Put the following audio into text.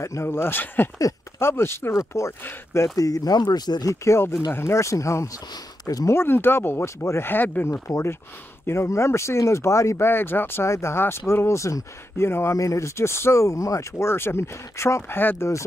No less, published the report that the numbers that he killed in the nursing homes is more than double what had been reported. You know, remember seeing those body bags outside the hospitals, and, you know, I mean, it is just so much worse. I mean, Trump had those